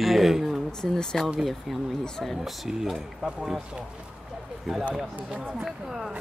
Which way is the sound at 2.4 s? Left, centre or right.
Centre.